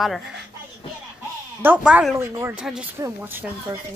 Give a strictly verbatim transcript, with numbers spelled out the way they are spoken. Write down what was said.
Water. Don't bother me words. I just been watching them for.